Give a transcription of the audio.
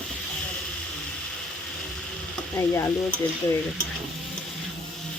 এই যে আলুও সেদ্ধ হয়ে গেছে।